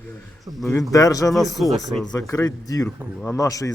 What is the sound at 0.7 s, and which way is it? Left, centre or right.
Speech, centre.